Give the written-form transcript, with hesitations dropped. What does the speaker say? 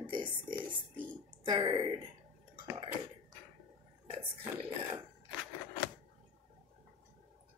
This is the third card that's coming up.